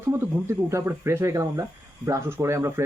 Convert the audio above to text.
প্রথমত ঘুম থেকে উঠার পরে ফ্রেশ হয়ে গেলাম আমরা, ব্রাশ করে আমরা ফ্রেশ।